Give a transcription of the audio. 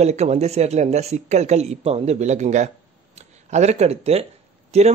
உங்களுக்கு வந்து சேர்ல இருந்த சிக்கல்கள் இப்போ வந்து விலகுங்க. அதற்கடுத்து.